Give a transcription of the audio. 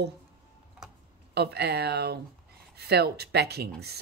Of our felt backings.